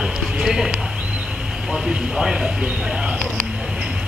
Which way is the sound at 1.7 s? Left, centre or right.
Centre.